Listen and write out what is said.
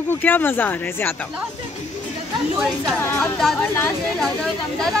को क्या मज़ा आ रहा है ज़्यादा? अब ज़्यादा।